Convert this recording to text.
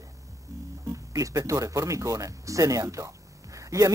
L'ispettore Formicone se ne andò. Gli amici